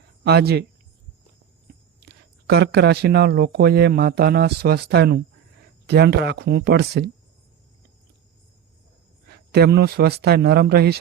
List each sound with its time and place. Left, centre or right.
0.3 s speech: right
2.0 s speech: right
9.3 s speech: right